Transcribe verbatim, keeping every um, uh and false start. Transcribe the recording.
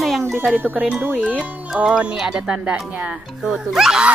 Yang bisa ditukerin duit? Oh, nih ada tandanya. Tuh tulisannya.